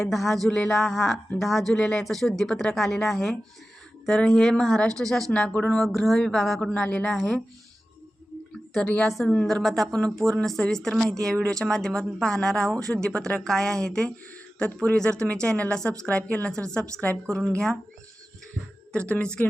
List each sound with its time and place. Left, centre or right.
0.0 s speech: centre
5.8 s speech: centre
9.0 s a woman's voice: centre
18.9 s speech: centre